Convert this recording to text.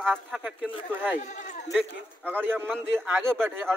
आस्था का केंद्र तो है ही, लेकिन अगर यह मंदिर आगे बढ़े और।